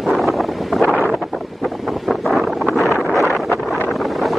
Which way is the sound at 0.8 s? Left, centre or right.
Left.